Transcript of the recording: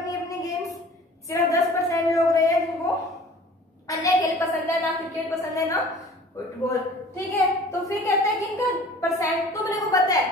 अपनी अपनी गेम्स। सिर्फ 10% लोग रहे हैं जिनको अन्य खेल पसंद है, ना क्रिकेट पसंद है ना फुटबॉल, ठीक है। तो फिर कहते हैं कि इनका परसेंट तो मेरे को पता है।